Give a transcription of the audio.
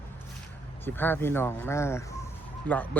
สิพาพี่น้องมา เลาะเ